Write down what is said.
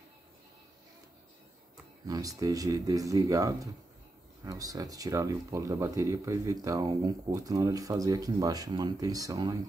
Não esteja desligado. É o certo tirar ali o polo da bateria para evitar algum curto na hora de fazer aqui embaixo a manutenção, né?